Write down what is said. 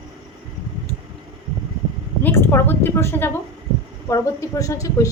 Next পরবর্তী প্রশ্নে যাব। পরবর্তী প্রশ্ন হচ্ছে।